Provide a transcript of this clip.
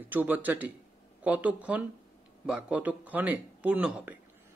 চৌবাচ্চাটি কতক্ষণ বা কতক্ষণে পূর্ণ হবে?